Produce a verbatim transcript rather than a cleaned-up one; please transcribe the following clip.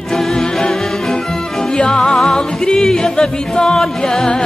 E a alegria da vitória.